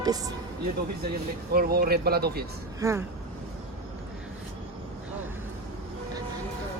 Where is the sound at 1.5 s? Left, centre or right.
Right.